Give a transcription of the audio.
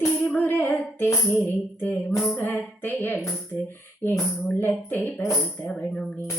திரிபுரத்தை எரித்து முகத்தை அழித்து என் உள்ளத்தை பறித்தவனும் நீ.